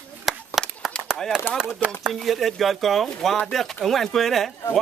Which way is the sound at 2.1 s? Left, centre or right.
Centre.